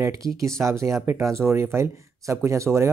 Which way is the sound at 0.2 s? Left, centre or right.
Right.